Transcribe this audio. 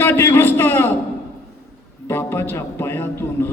काठी घुसतात, बापाच्या पायातून.